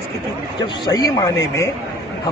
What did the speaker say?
स्थिति जब सही मायने में।